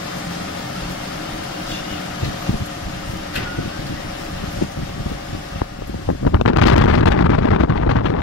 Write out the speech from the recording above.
(no speech)